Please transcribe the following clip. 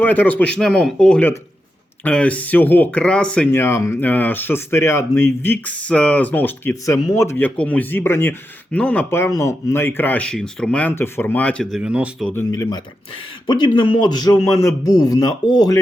Давайте розпочнемо огляд цього красення, шестирядний Вікс. Знову ж таки, це мод, в якому зібрані, ну, напевно, найкращі інструменти в форматі 91 мм. Подібний мод вже в мене був на огляді.